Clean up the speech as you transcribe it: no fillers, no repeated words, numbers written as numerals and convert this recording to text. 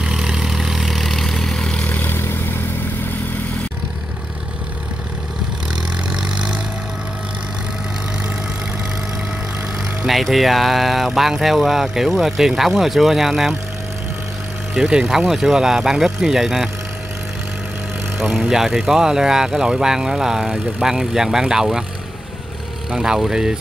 Này thì ban theo kiểu truyền thống hồi xưa nha anh em. Kiểu truyền thống hồi xưa là ban đít như vậy nè. Còn giờ thì có ra cái loại ban đó là ban vàng ban đầu nha. Ban đầu thì.